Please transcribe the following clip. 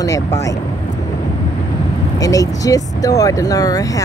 That bike. And they just started to learn how.